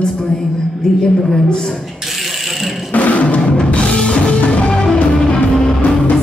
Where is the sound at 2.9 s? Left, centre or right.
Left.